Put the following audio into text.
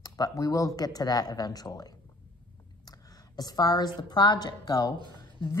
But we will get to that eventually. As far as the project go,